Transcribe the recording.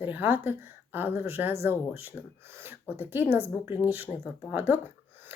Спостерігати, але вже заочно. Отакий в нас був клінічний випадок.